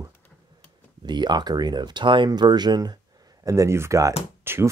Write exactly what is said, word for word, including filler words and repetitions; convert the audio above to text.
the Ocarina of Time version. And then you've got two